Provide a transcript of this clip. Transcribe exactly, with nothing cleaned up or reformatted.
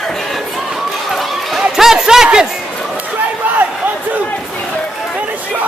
Ten seconds. Straight right. One, two. Finish strong.